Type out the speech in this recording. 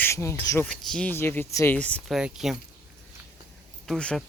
Жовтіє від цієї спеки. Дуже.